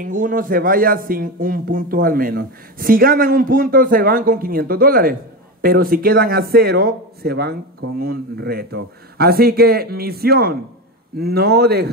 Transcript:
Ninguno se vaya sin un punto al menos. Si ganan un punto, se van con $500. Pero si quedan a cero, se van con un reto. Así que misión, no dejar.